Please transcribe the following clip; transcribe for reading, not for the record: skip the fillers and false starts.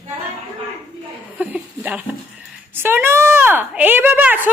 দাঁড়া। সোনু, এই বাবা।